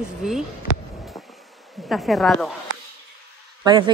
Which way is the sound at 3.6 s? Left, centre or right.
Centre.